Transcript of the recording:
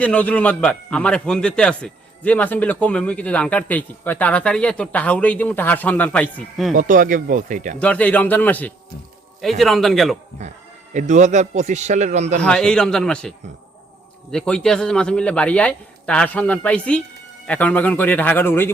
যে নজরুল মাতবার আমারে ফোন দিতে আছে যে মাসুম বিলে কমে, মুই কিন্তু ধান কাটতে আইছি। কয় তাড়াতাড়ি আয়, তোর টাহা উড়াই দিমু, টাহার সন্ধান পাইছি। কত আগে বলছে এটা? ধর এই রমজান মাসে, এই যে রমজান গেল। হ্যাঁ, এই 2025 সালের রমজান মাসে। হ্যাঁ, এই রমজান মাসে যে কইতে আছে যে মাসুম বিলে বাড়ি আয়, তাহার সন্ধান পাইছি, অ্যাকাউন্ট বাগান করে টাকা উড়াই।